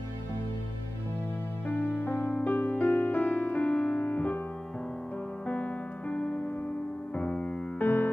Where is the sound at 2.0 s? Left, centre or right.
Left.